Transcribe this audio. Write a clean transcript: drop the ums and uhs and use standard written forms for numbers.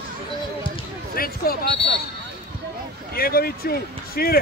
Srećko, bacaš. Bjegoviću, šire.